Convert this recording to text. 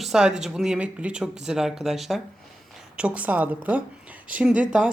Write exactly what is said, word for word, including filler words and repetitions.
Sadece bunu yemek bile çok güzel arkadaşlar. Çok sağlıklı. Şimdi daha